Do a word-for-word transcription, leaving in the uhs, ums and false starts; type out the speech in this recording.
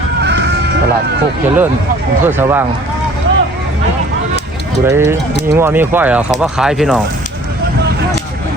ตลาดโคกเจริญอำเภอสว่าง ผู้ใดมีงัวมีควายเอาเขามาขายพี่น้อง